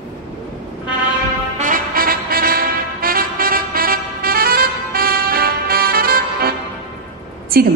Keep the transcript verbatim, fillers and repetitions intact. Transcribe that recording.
지금.